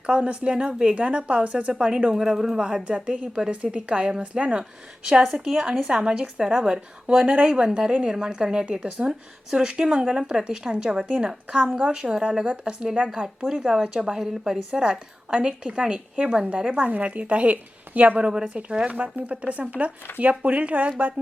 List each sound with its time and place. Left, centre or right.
0.0 s a woman's voice: right
2.1 s a woman's voice: centre; by 4.6 s right
5.2 s a woman's voice: centre
16.7 s a woman's voice: right